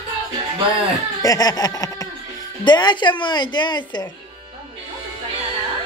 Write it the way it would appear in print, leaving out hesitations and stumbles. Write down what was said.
Mãe. Dança, mãe, dança.